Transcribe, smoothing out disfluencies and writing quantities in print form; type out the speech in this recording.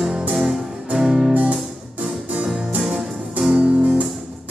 (no speech)